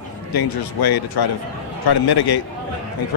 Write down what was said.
Dangerous way to try to mitigate and create.